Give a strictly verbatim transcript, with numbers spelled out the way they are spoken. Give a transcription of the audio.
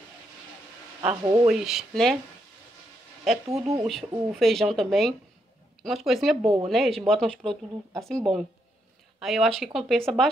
Arroz, né? É tudo, o, o feijão também. Umas coisinhas boas, né? Eles botam uns produtos assim bons. Aí eu acho que compensa bastante.